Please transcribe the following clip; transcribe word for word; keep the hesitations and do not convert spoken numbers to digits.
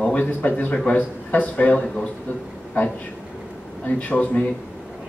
Always dispatch this request. It has failed, it goes to the catch, and it shows me.